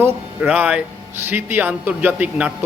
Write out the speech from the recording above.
রায় স্মৃতি আন্তর্জাতিক নাট্য।